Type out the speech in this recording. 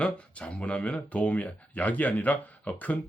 잘못하면 도움이 약이 아니라 큰.